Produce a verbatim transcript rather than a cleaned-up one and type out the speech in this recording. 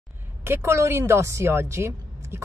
Che colori indossi oggi? I